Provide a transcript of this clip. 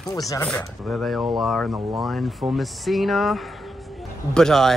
What was that about? There they all are in the line for Messina. But I